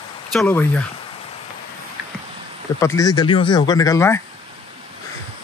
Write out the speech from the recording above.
चलो भैया, ये पतली सी गलियों से होकर निकलना है।